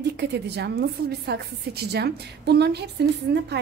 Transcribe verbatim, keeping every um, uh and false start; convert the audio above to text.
Dikkat edeceğim, nasıl bir saksı seçeceğim. Bunların hepsini sizinle paylaşacağım.